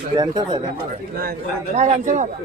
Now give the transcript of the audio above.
त्यांचंच आहे, त्यांचंच आहे. नाही, त्यांचं नाही.